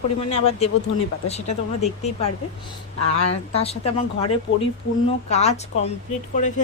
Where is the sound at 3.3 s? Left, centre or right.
Left.